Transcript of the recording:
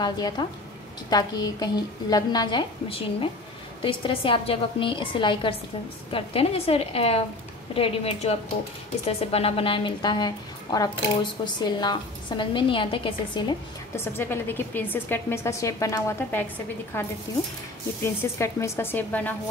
दिया था कि ताकि कहीं लग ना जाए मशीन में। तो इस तरह से आप जब अपनी सिलाई करते हैं ना, जैसे रेडीमेड जो आपको इस तरह से बना बनाया मिलता है और आपको इसको सिलना समझ में नहीं आता कैसे सिले, तो सबसे पहले देखिए प्रिंसेस कट में इसका शेप बना हुआ था, बैक से भी दिखा देती हूँ। ये प्रिंसेस कट में इसका शेप बना हुआ।